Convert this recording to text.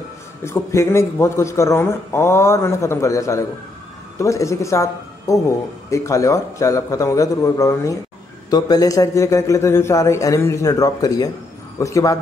इसको फेंकने की बहुत कोशिश कर रहा हूँ मैं, और मैंने ख़त्म कर दिया सारे को। तो बस इसी के साथ, ओहो एक खा ले और चल अब ख़त्म हो गया तो कोई प्रॉब्लम नहीं है। तो पहले सारी चीज़ें कलेक्ट कर लेते हैं जो सारे एनिमी जिसने ड्रॉप करी है। उसके बाद।